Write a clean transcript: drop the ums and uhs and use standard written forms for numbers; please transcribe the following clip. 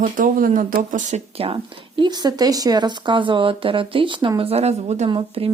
Підготовлено до пошиття. І все те, що я розказувала теоретично, ми зараз будемо приміряти.